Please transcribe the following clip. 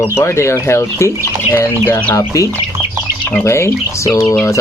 So far, they are healthy and happy. Okay, so.